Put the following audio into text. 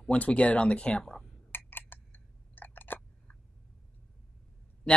once we get it on the camera. Now,